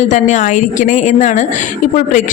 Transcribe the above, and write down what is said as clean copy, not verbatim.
തന്നെ ആയിരിക്കണേ എന്നാണ് ഇപ്പോൾ.